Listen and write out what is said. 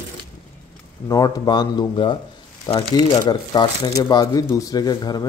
Not बांध लूँगा, ताकि अगर काटने के बाद भी दूसरे के घर में।